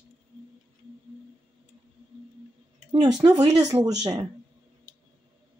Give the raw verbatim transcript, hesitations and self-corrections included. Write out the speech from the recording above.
Нюсь, ну вылезла уже.